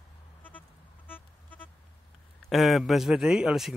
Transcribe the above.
Bez videí, ale.